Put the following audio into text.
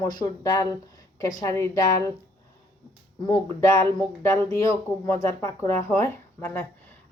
মসুর ডাল, খেসারি ডাল, মুগ ডাল দিয়েও খুব মজার পাকোড়া হয়। মানে।